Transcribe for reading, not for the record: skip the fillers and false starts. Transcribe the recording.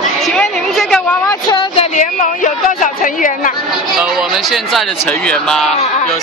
请问你们这个娃娃车的联盟有多少成员呢？我们现在的成员吗？有。